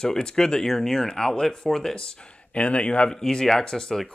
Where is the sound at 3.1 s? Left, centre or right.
Centre.